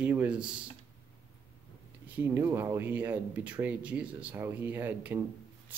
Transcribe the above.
He knew how he had betrayed Jesus, how he had